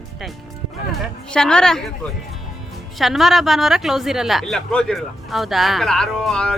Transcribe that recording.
Thank you. ಶನಿವಾರ ಭಾನುವಾರ close ಇರಲ್ಲ? ಇಲ್ಲ, ಕ್ಲೋಸ್ ಇರಲ್ಲ. ಹೌದಾ? 6.